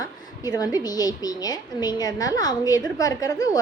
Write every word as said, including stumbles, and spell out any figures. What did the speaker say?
இது வந்து விஐபிங்க. நீங்கள் அதனால அவங்க எதிர்பார்க்கறது.